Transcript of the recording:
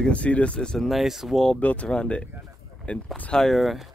You can see this is a nice wall built around the entire